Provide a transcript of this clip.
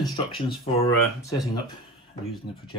Instructions for setting up and using the projector.